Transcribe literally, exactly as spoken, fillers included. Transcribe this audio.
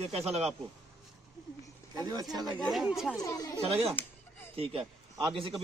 कैसा लगा आपको? अच्छा लगा। अच्छा लगा, ठीक है। आगे से कभी।